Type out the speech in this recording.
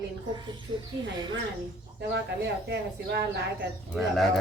เล่นครบทุกชุดที่ให้มานี่ แต่ว่าก็แล้วแต่ก็สิว่าหลายก็เลือก ว่าหลายก็